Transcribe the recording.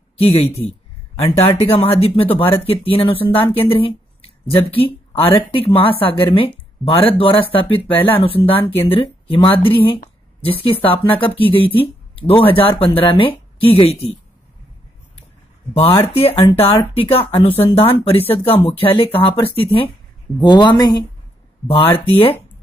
की गई थी। अंटार्कटिका महाद्वीप में तो भारत के 3 अनुसंधान केंद्र हैं, जबकि आर्कटिक महासागर में भारत द्वारा स्थापित पहला अनुसंधान केंद्र हिमाद्री है, जिसकी स्थापना कब की गई थी? 2015 में की गई थी। भारतीय अंटार्कटिका अनुसंधान परिषद का मुख्यालय कहां पर स्थित है? गोवा में है। भारतीय